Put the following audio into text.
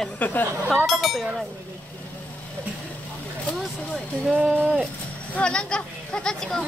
変わったこと言わない。おー、すごい。すごい。うわ、なんか形が。